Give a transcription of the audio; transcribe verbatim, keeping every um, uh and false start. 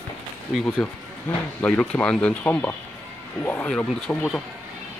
여기 보세요. 나 이렇게 많은 데는 처음 봐. 우와, 여러분도 처음 보죠?